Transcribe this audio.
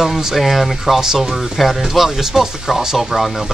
And crossover patterns. Well, you're supposed to cross over on them, but